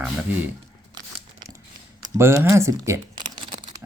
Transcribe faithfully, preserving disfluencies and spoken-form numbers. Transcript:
นะพี่ เบอร์ ห้าสิบเอ็ด